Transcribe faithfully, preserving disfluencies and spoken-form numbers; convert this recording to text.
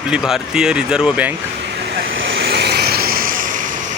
आपली भारतीय reserve bank.